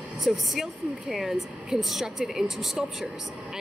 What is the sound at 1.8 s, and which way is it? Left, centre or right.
Speech, centre.